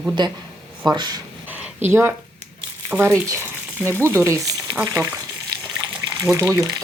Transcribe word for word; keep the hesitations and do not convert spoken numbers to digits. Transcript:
Буде фарш. Я варити не буду рис, а так водою.